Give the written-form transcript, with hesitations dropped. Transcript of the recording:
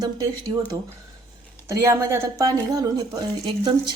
एकदम टेस्टी होतो. तर यामध्ये आता पाणी घालून हे एकदम.